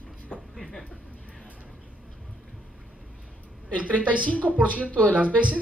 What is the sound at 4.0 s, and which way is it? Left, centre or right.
Speech, right.